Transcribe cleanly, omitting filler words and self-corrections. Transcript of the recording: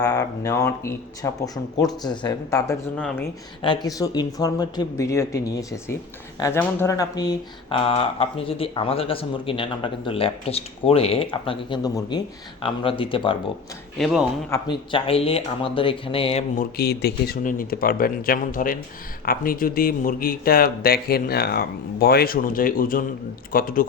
নেওয়ার ইচ্ছা পোষণ করতেছেন তাদের জন্য আমি কিছু ইনফরমেটিভ ভিডিও একটি নিয়ে এসেছি। যেমন ধরেন আপনি যদি আমাদের কাছে মুরগি নেন, আমরা কিন্তু ল্যাব টেস্ট করে আপনাকে কিন্তু মুরগি আমরা দিতে পারবো এবং আপনি চাইলে আমাদের এখানে মুরগি দেখে শুনে নিতে পারবেন। যেমন ধরেন আপনি যদি মুরগিটা দেখেন বয়স অনুযায়ী ওজন কতটুকু।